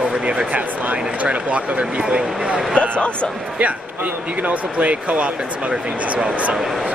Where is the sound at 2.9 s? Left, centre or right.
Left.